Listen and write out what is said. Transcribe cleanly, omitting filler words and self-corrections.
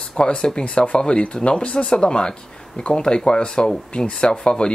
Qual é o seu pincel favorito? Não precisa ser o da MAC. Me conta aí qual é o seu pincel favorito.